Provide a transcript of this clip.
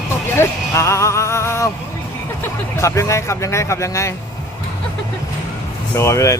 ตบเยอะ อ้าวขับยังไงขับยังไงขับยังไง โดนไปเลย